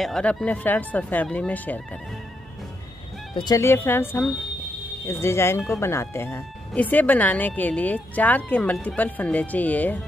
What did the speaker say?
और अपने फ्रेंड्स और फैमिली में शेयर करें। तो चलिए फ्रेंड्स, हम इस डिज़ाइन को बनाते हैं। इसे बनाने के लिए 4 के मल्टीपल फंदे चाहिए।